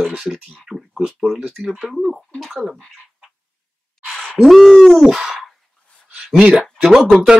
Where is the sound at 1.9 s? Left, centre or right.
Centre.